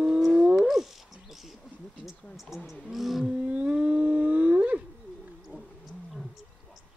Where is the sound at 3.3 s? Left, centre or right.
Right.